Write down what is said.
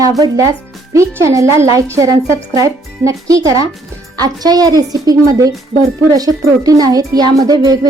आवडल्यास प्लीज चॅनलला like, share आणि सबस्क्राईब नक्की करा. आजच्या या रेसिपीमध्ये भरपूर असे प्रोटीन आहेत. यामध्ये वेगवेगळे.